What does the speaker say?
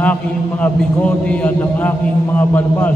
Aking mga bigote at ang aking mga balbas.